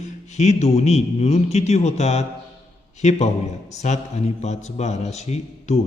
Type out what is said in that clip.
ही दोन्ही मिळून किती होतात हे पाहूया. 7 आणि 5 12 2.